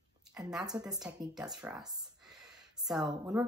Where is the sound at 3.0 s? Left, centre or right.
Centre.